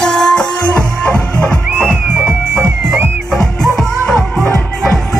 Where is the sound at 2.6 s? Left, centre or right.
Right.